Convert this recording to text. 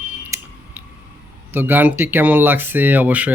তো গানটি কেমন লাগছে অবশ্যই।